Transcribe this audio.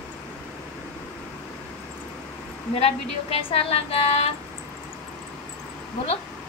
मेरा वीडियो कैसा लगा बोलो।